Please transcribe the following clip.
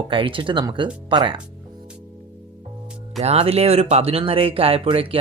കഴിച്ചിട്ട് നമുക്ക് പറയാം. രാവിലെ ഒരു 11:30 ആയപ്പോഴേക്ക്.